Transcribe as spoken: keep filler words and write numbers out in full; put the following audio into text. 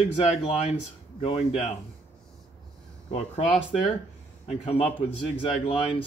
Zigzag lines going down. Go across there and come up with zigzag lines.